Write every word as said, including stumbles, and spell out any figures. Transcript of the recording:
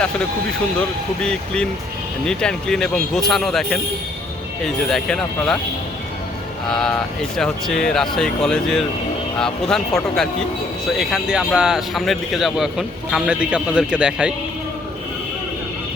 আসলে খুবই সুন্দর, খুবই clean, neat and clean এবং গোছানো। দেখেন, এই যে দেখেন আপনারা, এটা হচ্ছে রাজশাহী কলেজের প্রধান ফটক আর কি। তো এখান দিয়ে আমরা সামনের দিকে যাব এখন, সামনের দিকে আপনাদেরকে দেখাই।